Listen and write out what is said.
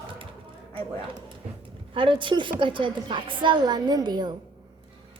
아이고야. 바로 친구가 저한테 박살 났는데요.